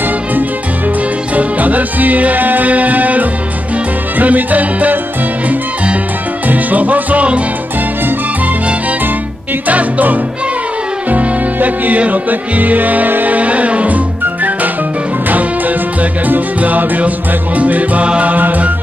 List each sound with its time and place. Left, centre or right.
0.0 s music: right
6.4 s music: right
9.7 s music: right